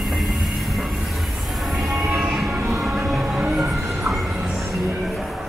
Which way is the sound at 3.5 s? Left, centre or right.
Centre.